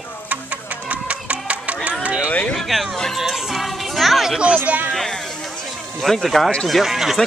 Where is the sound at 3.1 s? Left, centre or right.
Centre.